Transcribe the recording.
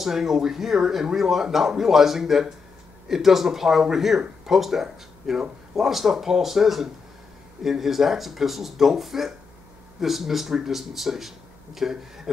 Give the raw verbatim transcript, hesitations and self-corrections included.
Saying over here and reali- not realizing that it doesn't apply over here, post-Acts. You know, a lot of stuff Paul says in, in his Acts epistles don't fit this mystery dispensation. Okay, and